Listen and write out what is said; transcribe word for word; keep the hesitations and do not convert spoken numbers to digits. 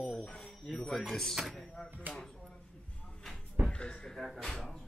Look at this.